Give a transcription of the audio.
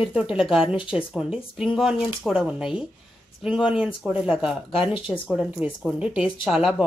తోటి ఇలా గార్నిష్ చేసుకోండి. స్ప్రింగ్ ఆనియన్స్ కూడా ఉన్నాయి. స్ప్రింగ్ ఆనియన్స్ కూడా ఇలాగా గార్నిష్ చేసుకోవడానికి వేసుకోండి. టేస్ట్ చాలా బాగుంటుంది.